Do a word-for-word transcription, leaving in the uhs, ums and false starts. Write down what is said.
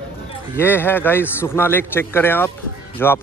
ये है guys Sukhna lake, check करें आप जो आप।